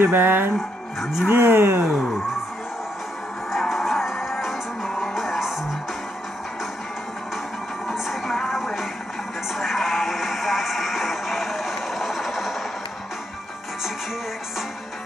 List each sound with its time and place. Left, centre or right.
0.0 s speech: right
1.3 s speech: right
3.5 s music: centre
7.9 s music: centre